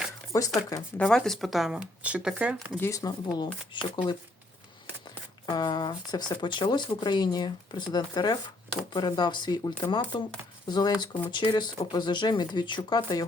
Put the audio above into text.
Ось таке. Давайте спитаємо, чи таке дійсно було, що коли це все почалось в Україні, президент РФ передав свій ультиматум Зеленському через ОПЗЖ, Медведчука та його.